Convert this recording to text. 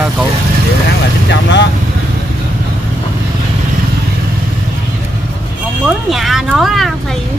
Cụ? Triệu tháng là 900 đó. Còn mướn nhà nó thì.